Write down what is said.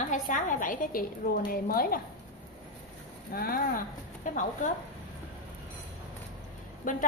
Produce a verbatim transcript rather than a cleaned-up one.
hai sáu hai bảy các chị, rùa này mới nè. Đó, cái mẫu cốp bên trong.